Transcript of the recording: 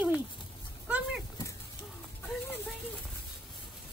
Come here. Come here, buddy.